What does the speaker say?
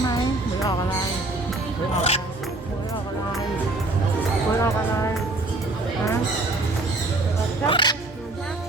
ไหมหวยออกอะไร หวยออกอะไรหวยออกอะไร หวยออกอะไร ฮะ หวยออกจับ